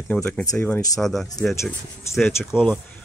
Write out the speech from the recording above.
Utakmica Ivanić sada, sljedeće kolo.